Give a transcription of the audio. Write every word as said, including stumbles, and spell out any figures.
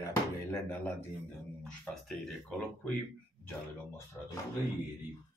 Aprire il lente Aladdin, uno sfastere, eccolo qui, già ve l'ho mostrato pure ieri.